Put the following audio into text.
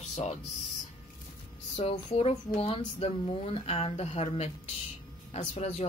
Swords. So Four of Wands, the Moon and the Hermit. As far as your